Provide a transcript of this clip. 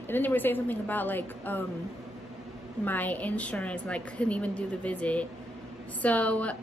And then they were saying something about like my insurance, and I couldn't even do the visit. So